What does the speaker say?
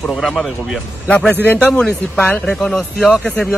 Programa de gobierno. La presidenta municipal reconoció que se vio